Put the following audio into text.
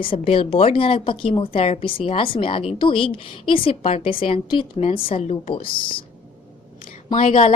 Sa Billboard nga nagpa-chemotherapy siya sa miaging tuig isip parte sa iyang treatment sa lupus. Mga higala.